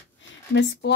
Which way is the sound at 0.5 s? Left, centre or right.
Left.